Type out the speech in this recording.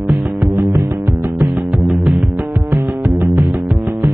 (no speech)